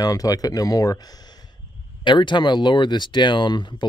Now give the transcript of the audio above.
Until I couldn't no more. Every time I lower this down